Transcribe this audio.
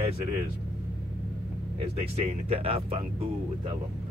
As it is. As they say in the affanculo, tell them.